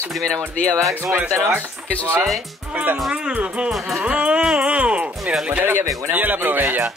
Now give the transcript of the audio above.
Su primera mordida, Bax, cuéntanos, ¿qué sucede? Cuéntanos. Mira, ya pegó una ya la probé ya.